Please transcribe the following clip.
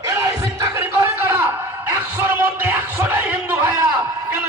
LIC চাকরি করে কারা? 100-র মধ্যে 100টাই হিন্দু ভাইরা। কেন?